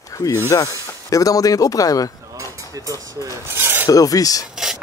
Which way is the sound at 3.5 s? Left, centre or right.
Right.